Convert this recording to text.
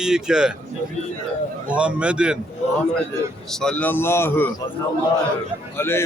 Muhammedin sallallahu aleyhi.